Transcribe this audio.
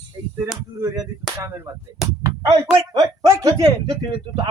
এই তোর চুরি হইয়া দিছু কামের মধ্যে। এই ওই ওই, কিছে? তুই।